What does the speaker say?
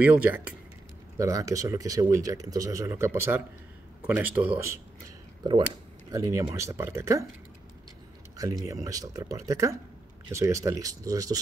Wheeljack, ¿verdad? Que eso es lo que hace Wheeljack. Entonces eso es lo que va a pasar con estos dos. Pero bueno, alineamos esta parte acá. Alineamos esta otra parte acá. Y eso ya está listo. Entonces esto